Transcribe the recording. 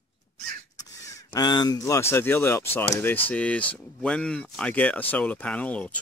And like I said, the other upside of this is when I get a solar panel or